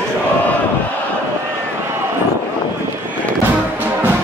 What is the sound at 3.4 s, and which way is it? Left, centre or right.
Music, right.